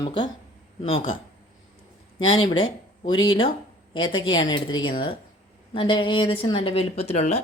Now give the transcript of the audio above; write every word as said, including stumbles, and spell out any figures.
നമുക്ക് നോക്കാം. ഞാനിവിടെ ഒരു കിലോ ഏത്തക്കയാണ് എടുത്തിരിക്കുന്നത്. നല്ല ഏകദേശം നല്ല വലുപ്പത്തിലുള്ള.